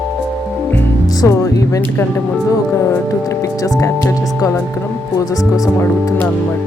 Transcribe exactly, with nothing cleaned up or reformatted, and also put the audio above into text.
So event కంటే ముందు ఒక two three pictures capture చేసుకోవాలనుకున్నాం. Poses కోసం అడుగుతున్నాను అనమాట.